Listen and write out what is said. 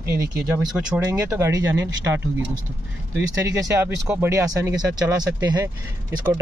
ये देखिए, जब इसको छोड़ेंगे तो गाड़ी जाने स्टार्ट होगी दोस्तों। तो इस तरीके से आप इसको बड़ी आसानी के साथ चला सकते हैं। इसको।